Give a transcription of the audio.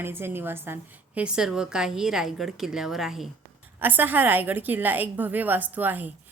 राणीचे निवासस्थान हे सर्व काही रायगड किल्ल्यावर आहे. असा हा रायगड किल्ला एक भव्य वास्तू आहे.